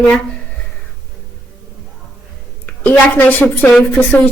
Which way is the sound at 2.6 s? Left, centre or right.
Left.